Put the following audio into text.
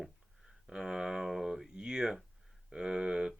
Є.